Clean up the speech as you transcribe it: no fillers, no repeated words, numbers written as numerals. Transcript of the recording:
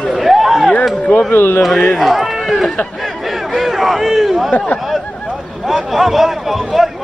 Jebi kobilu ne vrijedi.